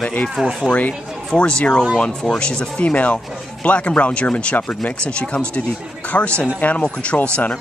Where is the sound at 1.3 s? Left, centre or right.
Centre.